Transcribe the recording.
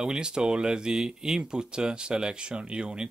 We'll install the input selection unit.